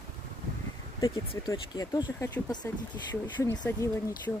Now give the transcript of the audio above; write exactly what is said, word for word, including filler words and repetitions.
Вот эти цветочки я тоже хочу посадить еще. Еще не садила ничего.